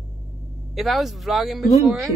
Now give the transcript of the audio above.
If I was vlogging before,